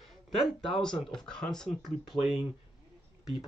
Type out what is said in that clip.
10,000 of constantly playing people.